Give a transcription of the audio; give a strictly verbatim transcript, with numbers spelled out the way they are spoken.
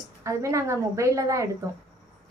அதுவுமே நாங்கள் மொபைலில் தான் எடுத்தோம்.